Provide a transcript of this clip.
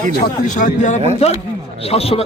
37 1 2 50 700।